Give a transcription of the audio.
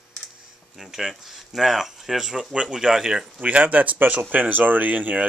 Okay, now here's what we got here. We have that special pin is already in here.